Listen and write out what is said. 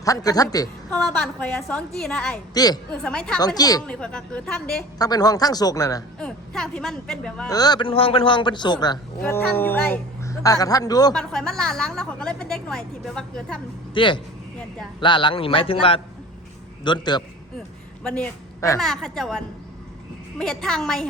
ท่านเกิดท่านติ เพราะว่าบ้านข่อยอะ2G นะไอ้ ติ เออสมัยทางเป็น 2G ห้องนี่ข่อยก็เกิดทันเด้ ทั้งเป็นห้องทั้งโศกนั่นน่ะ เออทางที่มันเป็นแบบว่า เออเป็นห้องเป็นห้องเป็นโศกน่ะ เกิดทันอยู่ไอ้ อ่ะกับท่านอยู่ บ้านข่อยมันลาล้างนะข่อยก็เลยเป็นเด็กหน่อยที่แบบว่าเกิดทัน ติ เฮียนจ้ะ ล่าหลังนี่หมายถึงว่าโดนเติบ เออวันนี้ไปมาเขาเจ้าอันมาเฮ็ดทางใหม่